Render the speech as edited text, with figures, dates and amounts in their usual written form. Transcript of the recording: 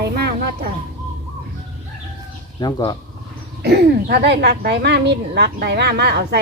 มาเนาะจ้ะ ยังก็ ถ้าได้หลักใดมามีหลักใดมามาเอาใส่